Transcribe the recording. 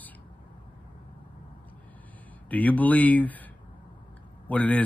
Do you believe what it is